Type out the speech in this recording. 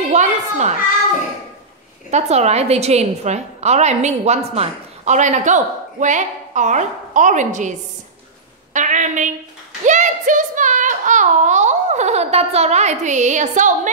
One smile. That's all right. They change, right? All right, Minh, one smile. All right, now go. Where are oranges? Minh. Yeah, two smile. Oh, that's all right, Thủy. So,